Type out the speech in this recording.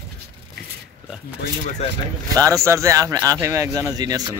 पारस sir चाहिँ आफैमा एकजना जिनियस हुनु।